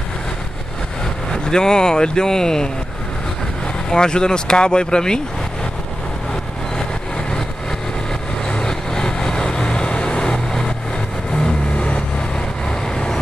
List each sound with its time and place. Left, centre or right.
1.3 s speech: left
3.9 s speech: centre
6.8 s vehicle: centre
8.5 s vehicle: centre